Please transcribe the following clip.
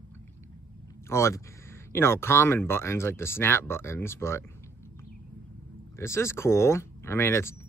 All have, you know, common buttons like the snap buttons, but this is cool. I mean, it's